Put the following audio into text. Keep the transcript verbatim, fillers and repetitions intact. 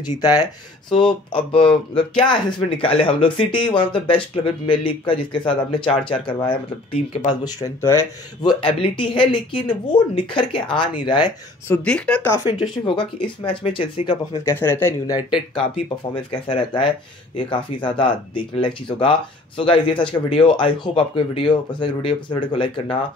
जीता है। सो, अब मतलब क्या असेसमेंट निकाले हम लोग। City one of the best club है प्रीमियर लीग का, जिसके साथ आपने चार चार करवाया, मतलब टीम के पास वो स्ट्रेंथ तो है, वो एबिलिटी है, लेकिन वो निखर के आ नहीं रहा है। सो, देखना काफ़ी इंटरेस्टिंग होगा कि इस मैच में चेल्सी का परफॉर्मेंस कैसा रहता है, यूनाइटेड का भी परफॉर्मेंस कैसा रहता है। ये काफ़ी ज़्यादा देखने लायक चीज़ होगा। सो गाइस, ये था आज का video. I hope आपको ये वीडियो पसंद, वीडियो पसंद वीडियो को लाइक करना।